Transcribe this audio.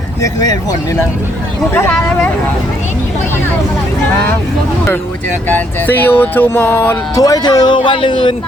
นี่คือเหตุผลนี่นะ หมูกระทะได้ไหม เจอกันเจอกัน See you tomorrow ถ้วยเธอวันลืน